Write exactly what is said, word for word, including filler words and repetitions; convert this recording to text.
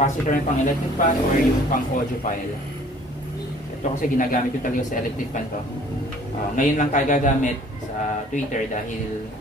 Capacitor na pang electric fan or yung pang audiophile. Ito kasi ginagamit ko talaga sa electric fan to. Uh, ngayon lang tayo gagamit sa tweeter dahil.